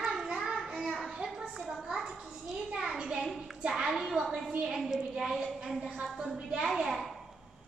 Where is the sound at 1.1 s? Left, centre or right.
Centre.